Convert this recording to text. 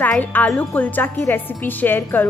Style आलू कुलचा की recipe share करूँ।